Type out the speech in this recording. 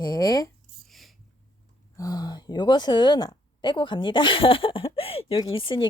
네. 요것은 빼고 갑니다. 여기 있으니까.